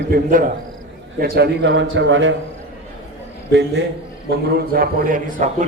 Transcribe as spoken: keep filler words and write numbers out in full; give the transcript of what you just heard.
पेमदरा या चारही गावांच्या वाड्या बेल्हे, मंगरुळ, झापवाडी आणि साकोली.